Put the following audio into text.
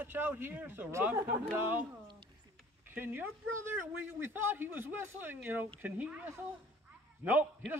Out here. So Rob comes out. Can your brother, we thought he was whistling, you know, can he whistle? Nope, he doesn't.